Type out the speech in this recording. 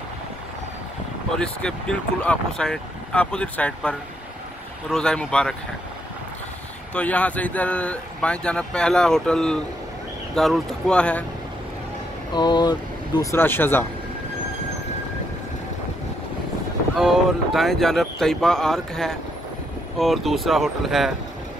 और इसके बिल्कुल अपोजिट साइड पर रोज़ा मुबारक है। तो यहाँ से इधर बाएं जाना पहला होटल दारुल तकवा है और दूसरा शज़ा, और दाएं जानिब तैयबा आर्क है और दूसरा होटल है।